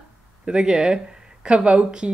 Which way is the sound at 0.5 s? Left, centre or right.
Right.